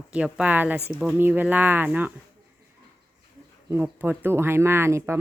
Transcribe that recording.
เกี่ยวปลาละสิบ่มีเวลาเนาะ งบพอตุให้มานี่ประ